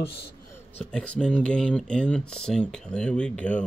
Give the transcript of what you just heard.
Some X-Men game in sync. There we go.